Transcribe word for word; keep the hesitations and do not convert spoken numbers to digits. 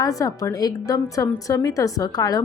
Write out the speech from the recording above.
आज आपण एकदम चमचमीत असं काळं.